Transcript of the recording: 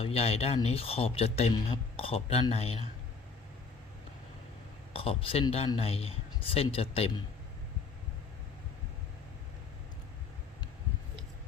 ใหญ่ด้านนี้ขอบจะเต็มครับ ขอบด้านในนะ ขอบเส้นด้านในเส้นจะเต็ม